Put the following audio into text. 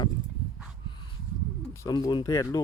สมบูรณ์เพศลูก